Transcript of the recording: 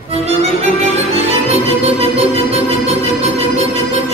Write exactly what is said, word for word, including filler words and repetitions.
(no speech)